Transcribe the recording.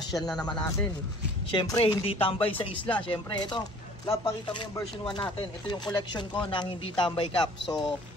Pasyal na naman natin. Siyempre, hindi tambay sa isla. Siyempre, ito. Love, pakita mo yung version 1 natin. Ito yung collection ko ng hindi tambay cup. So,